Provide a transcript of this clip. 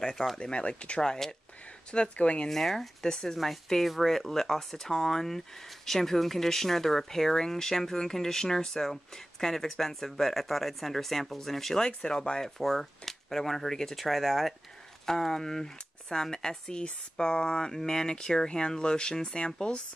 I thought they might like to try it. So that's going in there. This is my favorite L'Occitane shampoo and conditioner, the repairing shampoo and conditioner. So it's kind of expensive, but I thought I'd send her samples, and if she likes it, I'll buy it for her. But I wanted her to get to try that. Some Essie Spa manicure hand lotion samples.